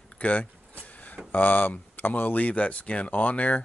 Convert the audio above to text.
Okay. I'm going to leave that skin on there.